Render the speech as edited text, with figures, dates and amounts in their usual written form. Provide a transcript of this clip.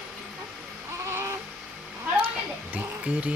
દીકરી.